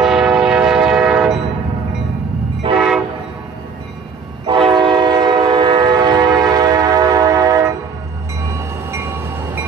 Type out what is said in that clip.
(no speech)